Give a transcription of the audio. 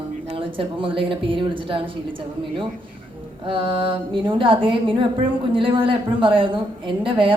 ഞങ്ങൾ ചെറുപ്പം മുതലേ ഇങ്ങനെ പേര് വിളിച്ചിട്ടാണ് ശീലിച്ചത്. അപ്പം മിനുവിന്റെ അതേ, മിനു എപ്പോഴും കുഞ്ഞിലേ മുതലേ എപ്പോഴും പറയായിരുന്നു, എന്റെ വേറെ.